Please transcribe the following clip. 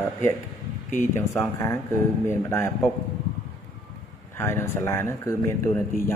ភាគីទាំងសងខាងគឺមានម្ដាយឪពុកហើយនិងសាលាហ្នឹងគឺមានតួនាទីយ៉ាង